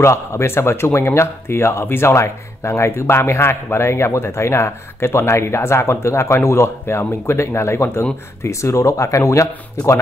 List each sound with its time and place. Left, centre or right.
0.0 s speech: left